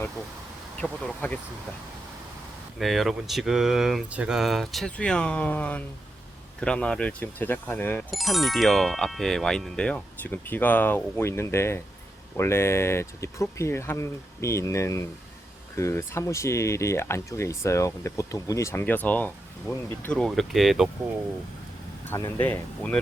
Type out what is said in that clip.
또 켜보도록 하겠습니다. 네, 여러분 지금 제가 최수연 드라마를 지금 제작하는 코탄 미디어 앞에 와 있는데요. 지금 비가 오고 있는데 원래 저기 프로필 함이 있는 그 사무실이 안쪽에 있어요. 근데 보통 문이 잠겨서 문 밑으로 이렇게 넣고 가는데 오늘.